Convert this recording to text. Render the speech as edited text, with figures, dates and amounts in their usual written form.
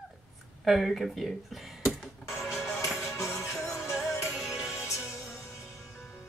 So confused.